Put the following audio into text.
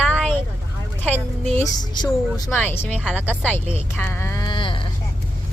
ได้ tennis shoes ใหม่ใช่ไหมคะ แล้วก็ใส่เลยค่ะ